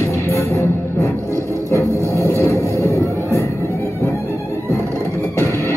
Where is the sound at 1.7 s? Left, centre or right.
Left.